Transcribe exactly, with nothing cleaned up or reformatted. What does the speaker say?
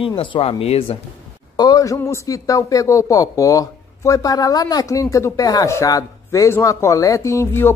Na sua mesa. Hoje o mosquitão pegou o Popó, foi para lá na clínica do Pé Rachado, fez uma coleta e enviou.